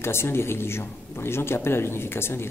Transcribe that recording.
Des religions. Donc les gens qui appellent à l'unification des